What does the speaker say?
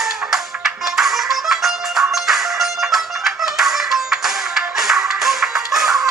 (no speech)